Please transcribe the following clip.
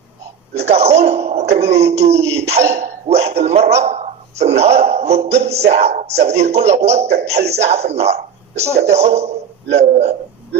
ال cajón كان كيتحل واحد المرة في النهار مده ساعة، ça veut dire كل boîte كتحل ساعة في النهار باش كتاخذ.